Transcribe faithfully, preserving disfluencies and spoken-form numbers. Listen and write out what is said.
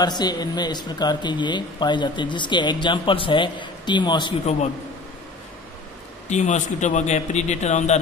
से इनमें इस प्रकार के ये पाए जाते हैं, जिसके एग्जाम्पल्स है T mosquito bug. T mosquito bug है predator on the.